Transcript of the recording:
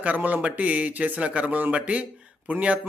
కర్మలను బట్టి, చేసిన కర్మలను బట్టి పుణ్యాత్మ.